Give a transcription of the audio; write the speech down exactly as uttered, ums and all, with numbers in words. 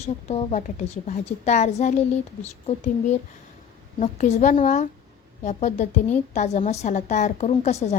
शकतो बटाट्याची भाजी तयार झालेली. थोडीशी कोथिंबीर. नक्कीच बनवा या पद्धतीने ताजा मसाला तयार करून. कसं झालं?